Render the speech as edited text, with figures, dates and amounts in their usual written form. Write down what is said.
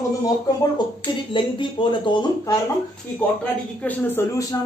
ഒന്ന് നോക്കുമ്പോൾ ഒത്തിരി ലെങ്തി പോലെ തോന്നും. കാരണം ഈ ക്വാഡ്രാറ്റിക് ഇക്വേഷന്റെ സൊല്യൂഷൻ.